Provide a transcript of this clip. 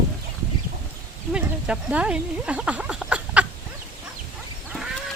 ไม่ได้จับได้นี่